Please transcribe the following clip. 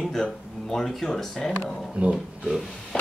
The molecule of the sand or? No, the.